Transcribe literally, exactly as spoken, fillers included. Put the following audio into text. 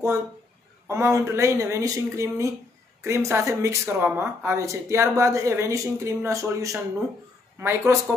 Amount લઈને vanishing ક્રીમની cream સાથે mix કરવામાં આવે છે. ત્યારબાદ એ વેનિશિંગ ક્રીમના સોલ્યુશનનું માઇક્રોસ્કોપ.